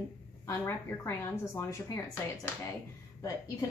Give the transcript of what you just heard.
Unwrap your crayons as long as your parents say it's okay. But you can